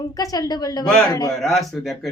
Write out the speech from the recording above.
कशाला double double? बर बर, असू द्या.